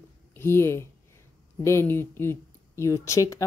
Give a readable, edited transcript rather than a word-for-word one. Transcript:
here. Then you check.